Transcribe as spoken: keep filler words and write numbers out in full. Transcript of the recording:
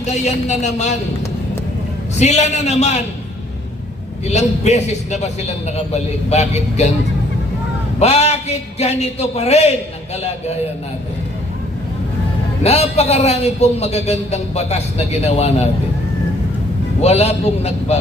Yan na naman. Sila na naman. Ilang beses na ba silang nakabalik? Bakit gan Bakit ganito pa rin ang kalagayan natin? Napakarami pong magagandang batas na ginawa natin. Wala pong nagbago.